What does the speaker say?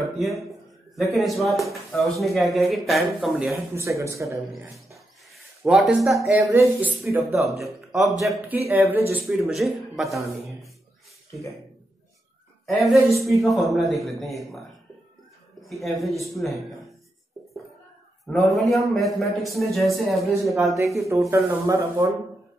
करती है, लेकिन इस बार उसने क्या किया कि टाइम कम लिया है, 2 सेकंड्स का टाइम लिया है। What is the average speed of the object? Object की एवरेज स्पीड मुझे बतानी है, ठीक है। एवरेज स्पीड का फॉर्मूला देख लेते हैं एक बार कि एवरेज स्पीड है क्या। नॉर्मली हम मैथमेटिक्स में जैसे एवरेज निकालते हैं कि total number upon